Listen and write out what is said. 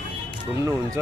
घुम्नुहुन्छ।